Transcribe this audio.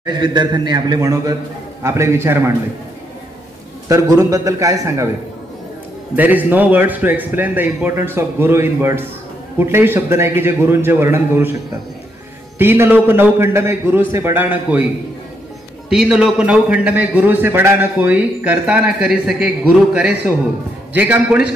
विद्यार्थ्यांनी आपले मनोगत, आपले विचार मांडले. तर गुरूंबद्दल काय सांगावे? There is no words to explain the importance of Guru in words. कुठलेही शब्द नाही की जे गुरूंचे वर्णन करू शकतात. तीन लोक नऊ खंड में गुरु से बडा न कोई. तीन लोक नऊ खंड में गुरु से बडा न कोई, करता ना करी सके गुरु करे सो हो. जे काम कोणीच.